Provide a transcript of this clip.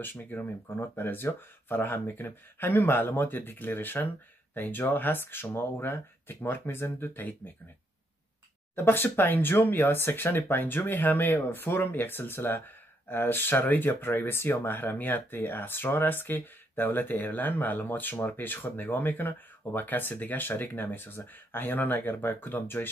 می‌گیرم، امکانات بر ازیا فراهم می‌کنیم. همین معلومات یا declaration در اینجا هست که شما او را tick mark می‌زنید و تایید می‌کنید. در بخش پنجم یا section پنجم همه فرم یک سلسله شرایط یا privacy یا محرمیت اسرار است که دولت ایرلند معلومات شما رو پیش خود نگاه می‌کنه و با کس دیگه شریک نمی‌سازه. احیانا اگر به کدام جای.